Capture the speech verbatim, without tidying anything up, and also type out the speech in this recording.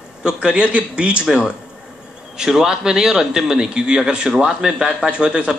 तो करियर के बीच में हो, शुरुआत में नहीं और अंतिम में नहीं, क्योंकि अगर शुरुआत में बैड पैच हुए तो सब।